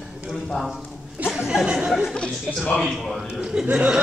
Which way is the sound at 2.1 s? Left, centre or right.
Centre.